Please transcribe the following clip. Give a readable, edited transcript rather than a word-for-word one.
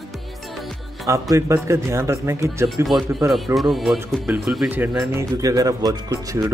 आपको एक बात का ध्यान रखना है कि जब भी वॉलपेपर अपलोड हो, वॉच को बिल्कुल भी छेड़ना नहीं है, क्योंकि अगर आप वॉच को छेड़ो।